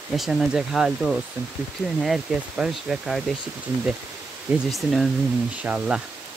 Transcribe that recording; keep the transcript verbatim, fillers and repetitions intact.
Yaşanacak halde olsun. Bütün herkes barış ve kardeşlik içinde geçirsin ömrünü inşallah.